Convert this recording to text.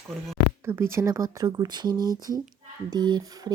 করব। তো বিছানাপত্র গুছিয়ে নিয়েছি, দিয়ে।